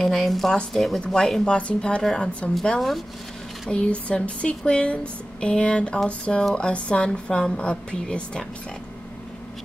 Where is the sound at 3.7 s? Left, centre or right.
Left.